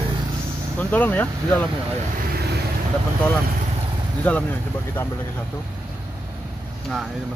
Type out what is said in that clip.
Pentolan ya di dalamnya, oh ya. Ada pentolan di dalamnya. Coba kita ambil lagi satu. Nah, ini.